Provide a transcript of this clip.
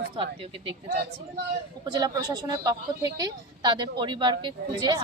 আত্মীয়কে দেখতে যাচ্ছিলেন। উপজেলা প্রশাসনের পক্ষ থেকে তাদের পরিবারকে খুঁজে।